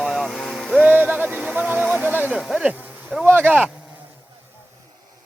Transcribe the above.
ए लगा ती विमान आलं वाटायला लागलं. अरे अरे वा का.